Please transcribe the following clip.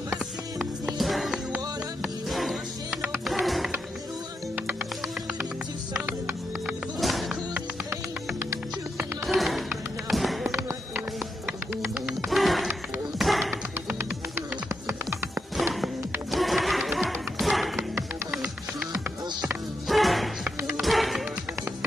My sins need holy water, healing washing over. I'm a little one, I don't wanna admit to something. You're full of causes pain. Truth in my life, but now I'm holding life away.